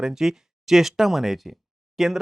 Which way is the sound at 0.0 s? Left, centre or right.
Centre.